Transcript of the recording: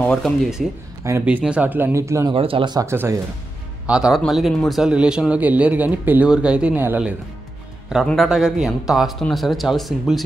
Overcome చేసి ఆయన business ఆటలు అన్నింటిలోనూ కూడా చాలా సక్సెస్ అయ్యారు. ఆ తర్వాత మళ్ళీ 2-3 సార్లు రిలేషన్లోకి వెళ్ళారు, కానీ పెళ్లి వరకు అయితే నేను వెళ్ళలేదు. రతన్ టాటా గారికి ఎంత ఆస్తున్నా సరే చాలా సింపుల్.